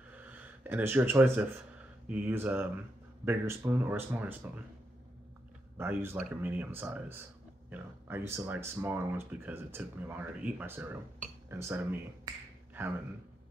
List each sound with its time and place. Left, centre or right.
0.1 s a sound: centre
2.0 s speech: centre
5.8 s speech: centre